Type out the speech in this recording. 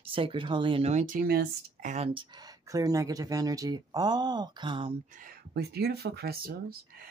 Sacred Holy Anointing Mist, and Clear Negative Energy all come with beautiful crystals.